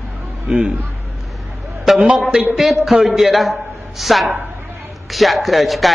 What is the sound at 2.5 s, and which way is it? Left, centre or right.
Speech, centre.